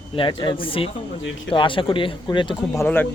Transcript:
Let and see. তো আশা করি কোরিয়াতে খুব ভালো লাগবে।